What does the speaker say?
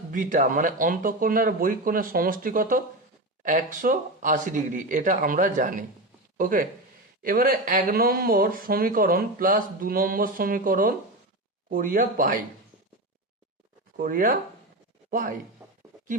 Beta মানে অন্তঃকোণ আর বহিঃকোণের সমষ্টি কত? 180 ডিগ্রি, এটা আমরা জানি। ওকে, এবারে 1 নম্বর সমীকরণ প্লাস 2 নম্বর সমীকরণ করিয়া পাই। কি?